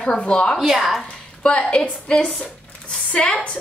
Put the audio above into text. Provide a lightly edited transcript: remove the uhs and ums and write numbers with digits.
Her vlogs. Yeah. But it's this set.